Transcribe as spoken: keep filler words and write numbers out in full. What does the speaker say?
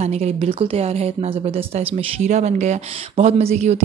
खाने के लिए बिल्कुल तैयार है। इतना ज़बरदस्त है, इसमें शीरा बन गया, बहुत मज़े की होती है।